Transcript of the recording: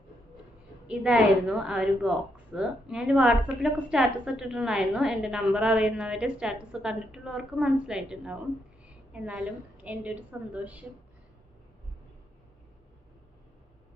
ഇതായിരുന്നു ആ ഒരു ബോക്സ്. ഞാൻ വാട്സപ്പിലൊക്കെ സ്റ്റാറ്റസ് ഇട്ടിട്ടുണ്ടായിരുന്നു. എന്റെ നമ്പർ അറിയുന്നവർ സ്റ്റാറ്റസ് കണ്ടിട്ടുള്ളവർക്ക് മനസ്സിലായിട്ടുണ്ടാവും. എന്നാലും എന്റെ ഒരു സന്തോഷം.